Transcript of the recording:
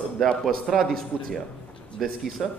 De a păstra discuția deschisă.